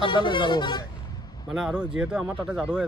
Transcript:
7ডাল ঝাৰু হৈ যায়। মানে আৰু যিহেতু আমাৰ তাতে ঝাৰু।